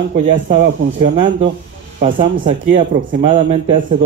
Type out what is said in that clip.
Banco ya estaba funcionando. Pasamos aquí aproximadamente hace